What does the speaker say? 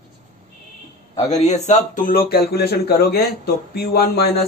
अगर ये सब तुम लोग कैलकुलेशन करोगे तो P1 minus